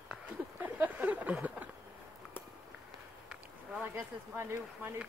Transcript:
Well, I guess it's my new.